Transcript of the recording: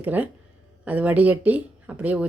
அது வடிகட்டி அப்படியே.